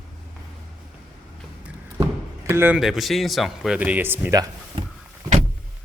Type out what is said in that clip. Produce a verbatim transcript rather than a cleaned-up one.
필름 내부 시인성 보여드리겠습니다.